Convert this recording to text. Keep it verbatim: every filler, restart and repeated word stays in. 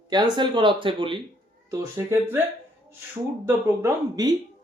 Cancel করার অর্থে বলি, তো সেক্ষেত্রে should the program be.